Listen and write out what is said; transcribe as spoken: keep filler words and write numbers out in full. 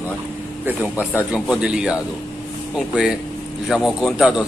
Eh. Questo è un passaggio un po' delicato. Comunque, diciamo, ho contato.